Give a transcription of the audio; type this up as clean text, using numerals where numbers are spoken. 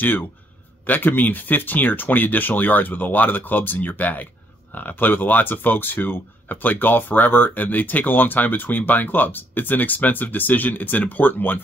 Do, that could mean 15 or 20 additional yards with a lot of the clubs in your bag. I play with lots of folks who have played golf forever, and they take a long time between buying clubs. It's an expensive decision. It's an important one.